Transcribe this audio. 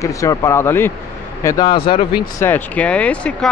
Aquele senhor parado ali é da 027, que é esse